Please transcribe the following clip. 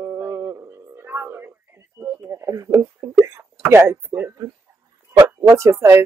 Yeah, I don't know. Yeah, it's there. But what's your size?